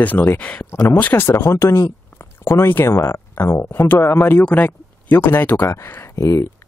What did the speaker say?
ですので、もしかしたら本当に、この意見は、本当はあまり良くないとか、